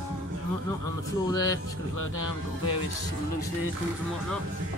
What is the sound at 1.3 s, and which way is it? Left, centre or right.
Speech, centre.